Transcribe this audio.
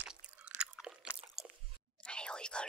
还有一个。